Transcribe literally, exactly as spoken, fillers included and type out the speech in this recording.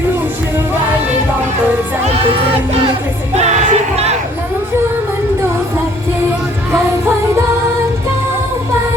รู้ชื่อไรไม่ลองเปิดใจก็จะมีใครสักคนที่ แล้วลองเชื่อมันดูสักทีค่อยๆเดินก้าวไป